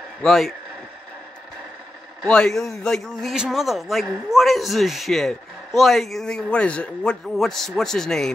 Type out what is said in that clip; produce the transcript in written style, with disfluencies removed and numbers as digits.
Like these mother, like, what is this shit? Like, what is it? What's his name?